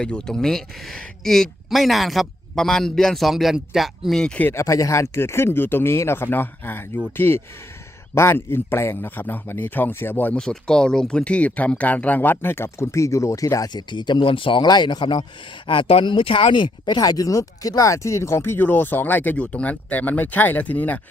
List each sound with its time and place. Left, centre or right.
0.0 s speech: centre
4.6 s speech: left
10.3 s speech: centre; by 13.7 s left
13.7 s speech: left
15.6 s speech: left; by 21.0 s centre